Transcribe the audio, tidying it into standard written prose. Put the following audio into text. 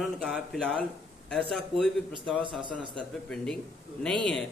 उन्होंने कहा फिलहाल ऐसा कोई भी प्रस्ताव शासन स्तर पर पेंडिंग नहीं है।